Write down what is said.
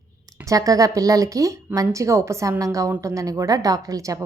చక్కగా పిల్లలకి మంచిగా ఉపశమనంగా ఉంటుందని కూడా డాక్టర్లు చెప్ప.